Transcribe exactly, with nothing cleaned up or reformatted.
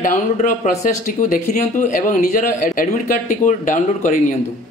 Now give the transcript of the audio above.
ଡାଉନଲୋଡର ପ୍ରୋସେସଟିକୁ ଦେଖିନିଅନ୍ତୁ ଏବଂ ନିଜର ଆଡମିଟ୍ କାର୍ଡ଼ଟିକୁ ଡାଉନଲୋଡ୍ କରିନିଅନ୍ତୁ।